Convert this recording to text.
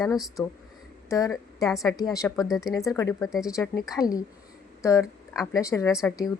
नसतो. तर त्यासाठी अशा पद्धतीने जर कढीपत्त्याची चटणी खाल्ली तर आपल्या शरीरासाठी.